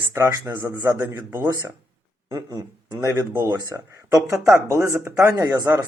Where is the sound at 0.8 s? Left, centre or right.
Right.